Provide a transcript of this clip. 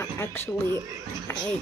Actually, I